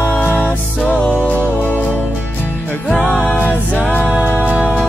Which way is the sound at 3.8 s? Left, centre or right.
Left.